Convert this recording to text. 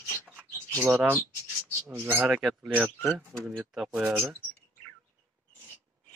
Bular ham o'zi harakat qilyapti. Bugun erta qo'yadi.